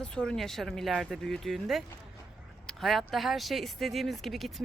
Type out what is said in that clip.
Sorun yaşarım ileride büyüdüğünde. Hayatta her şey istediğimiz gibi gitmiyor.